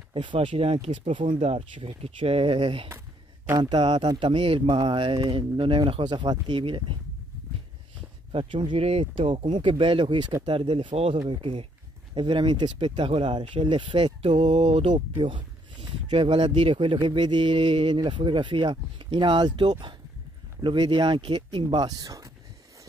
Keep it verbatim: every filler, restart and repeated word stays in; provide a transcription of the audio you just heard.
È facile anche sprofondarci perché c'è tanta, tanta melma e non è una cosa fattibile. Faccio un giretto, comunque è bello qui scattare delle foto perché è veramente spettacolare, c'è l'effetto doppio, cioè vale a dire quello che vedi nella fotografia in alto lo vedi anche in basso.